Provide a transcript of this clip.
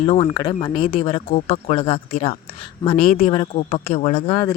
ಎಲ್ಲೋ ಒಂದು ಕಡೆ ಮನೆ ದೇವರ ಕೋಪಕ್ಕೊಳಗಾಗ್ತೀರಾ. ಮನೆ ದೇವರ ಕೋಪಕ್ಕೆ ಒಳಗಾದರೆ.